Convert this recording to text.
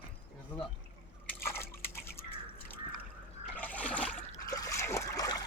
ചെറുതാ.